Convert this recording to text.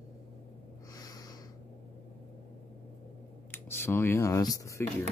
So yeah, that's the figure.